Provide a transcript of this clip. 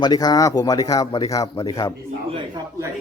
สวัสดีครับผมสวัสดีครับสวัสดีครับสวัสดีครับ เอื้อยครับเอื้อย